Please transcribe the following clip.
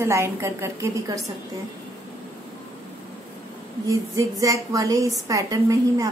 Line कर करके भी कर सकते हैं। ये जिगजैग वाले इस पैटर्न में ही मैं।